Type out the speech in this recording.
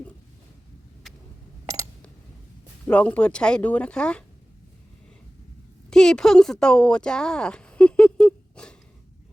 ลองเปิดใช้ดูนะคะ ที่พึ่งสโตร์จ้า